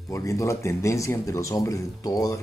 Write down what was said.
volviendo la tendencia entre los hombres de todas